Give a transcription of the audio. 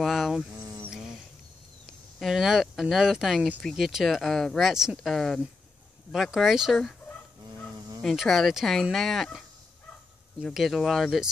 Wild. And another thing, if you get you a black racer and try to tame that, you'll get a lot of its